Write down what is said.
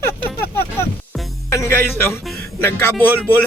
Yan guys, oh, nagkabuhol-buhol.